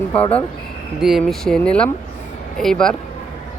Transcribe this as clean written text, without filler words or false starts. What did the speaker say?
Powder দিয়ে মিশিয়ে নিলাম। এইবার।